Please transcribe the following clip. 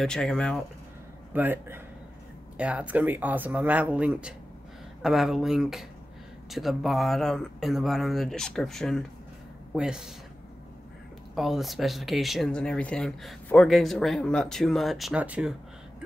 Go check them out. But yeah, it's gonna be awesome. I'm gonna have a link to the bottom, in the bottom of the description with all the specifications and everything. 4 gigs of RAM, not too much, not too.